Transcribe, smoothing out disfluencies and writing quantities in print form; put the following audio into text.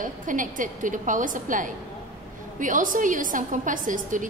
connected to the power supply. We also use some compasses to